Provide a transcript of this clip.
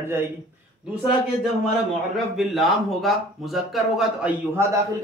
जाएगी। दूसरा कि जब हमारा मुअर्रफ बिल लाम होगा, मुज़क्कर होगा तो अय्युहा दाखिल।